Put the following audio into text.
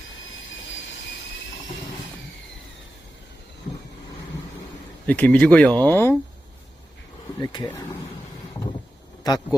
이렇게 밀고요. 이렇게 닫고.